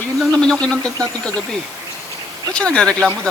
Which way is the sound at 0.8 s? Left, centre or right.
Right.